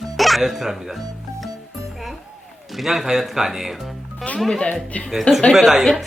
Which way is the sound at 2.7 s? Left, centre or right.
Centre.